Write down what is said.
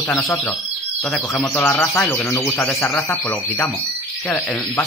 A nosotros. Entonces cogemos todas las razas y lo que no nos gusta de esas razas, pues lo quitamos. Que en base